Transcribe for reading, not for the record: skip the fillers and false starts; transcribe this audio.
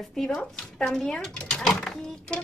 Vestidos. También aquí creo